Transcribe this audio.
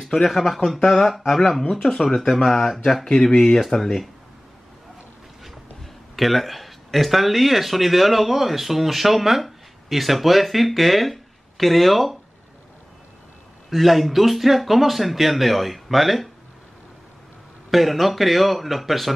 Historia Jamás Contada habla mucho sobre el tema Jack Kirby y Stan Lee. Stan Lee es un ideólogo, es un showman, y se puede decir que él creó la industria como se entiende hoy, ¿vale? Pero no creó los personajes.